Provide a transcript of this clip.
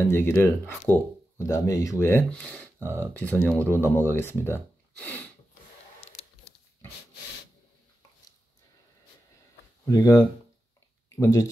얘기를 하고 그 다음에 이후에 비선형으로 넘어가겠습니다. 우리가 먼저